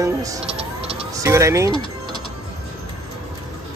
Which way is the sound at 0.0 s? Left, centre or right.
Centre.